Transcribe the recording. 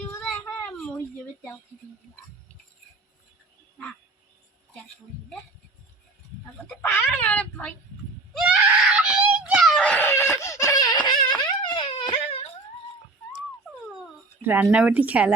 হ্যাঁ, মরে যাবে তেল খেতে। না, তেল পড়ে যাবে। পারা না রে ভাই। রান্নাবাটি খেলা।